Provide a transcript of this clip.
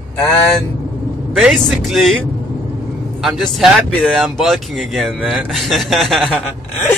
And basically, I'm just happy that I'm bulking again, man.